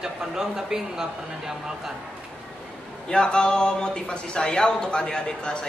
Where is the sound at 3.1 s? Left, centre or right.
Centre.